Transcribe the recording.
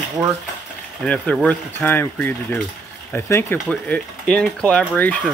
Work and if they're worth the time for you to do. I think if we, in collaboration.